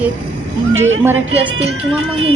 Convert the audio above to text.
म्हणजे मराठी असतील किंवा मग.